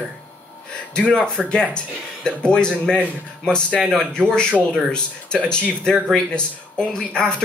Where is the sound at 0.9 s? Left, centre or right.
Centre.